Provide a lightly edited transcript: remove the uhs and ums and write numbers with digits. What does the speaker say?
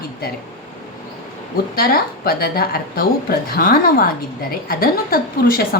ಇದ್ದರೆ, ಉತ್ತರ ಪದದ ಅರ್ಥವು ಪ್ರಧಾನವಾಗಿದ್ದರೆ ಅದನ್ನು ತತ್ಪುರುಷ.